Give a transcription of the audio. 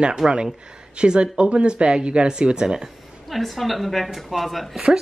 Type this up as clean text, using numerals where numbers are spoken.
Not running. She's like, open this bag, you got to see what's in it. I just found it in the back of the closet. First